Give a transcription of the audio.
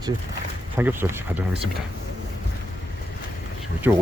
삼겹살 가져가겠습니다. 지금 좀.